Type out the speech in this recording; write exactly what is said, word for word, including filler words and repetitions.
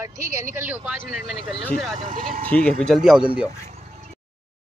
ठीक है, निकल रही हूँ, पाँच मिनट में निकल रही हूँ, ठीक फिर आती हूँ, ठीक है। ठीक है, फिर जल्दी आओ जल्दी आओ।